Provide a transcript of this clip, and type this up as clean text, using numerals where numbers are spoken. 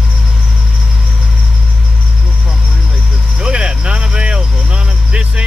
Fuel pump relay just Look at that, none available, none of disabled.